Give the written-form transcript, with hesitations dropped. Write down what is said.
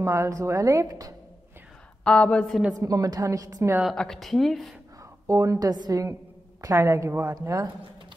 Mal so erlebt, aber sind jetzt momentan nicht mehr aktiv und deswegen kleiner geworden. Ja.